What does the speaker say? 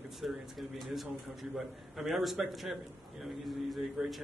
Considering it's going to be in his home country. But, I mean, I respect the champion. You know, he's a great champion.